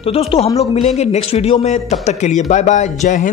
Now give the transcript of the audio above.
तो दोस्तों हम लोग मिलेंगे नेक्स्ट वीडियो में, तब तक के लिए बाय बाय, जय हिंद।